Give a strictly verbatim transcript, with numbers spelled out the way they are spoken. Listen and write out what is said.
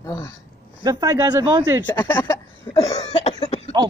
The fat guy's advantage. Oh.